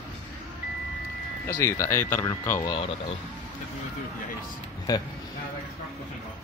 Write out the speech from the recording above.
Ja siitä ei tarvinnut kauaa odotella. Se tuli tyhjä hissi. Lähdetäänkö kakkosella?